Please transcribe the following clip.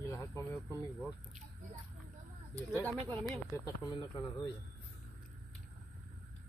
Y las ha comido con mi boca. Y Yo también con la mía. Usted está comiendo con la suya.